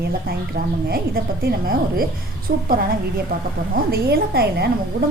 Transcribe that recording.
ஏலக்காயும் கிராம்புங்க. இதை பற்றி நம்ம ஒரு சூப்பரான வீடியோ பார்க்க போகிறோம். இந்த ஏலக்காயில் நம்ம உடம்பு